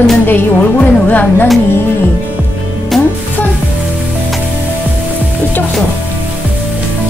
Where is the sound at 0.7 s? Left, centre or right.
Left.